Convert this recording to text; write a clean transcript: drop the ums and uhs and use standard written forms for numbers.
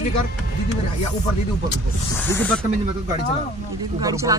कर दीदी मेरे या ऊपर, दीदी ऊपर ऊपर, दीदी बदतमीजी मत गाड़ी चला। ऊपर।